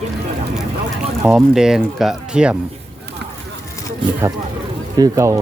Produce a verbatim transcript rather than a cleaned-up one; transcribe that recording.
หอมแดงกระเทียม นี่ครับ คือเก่า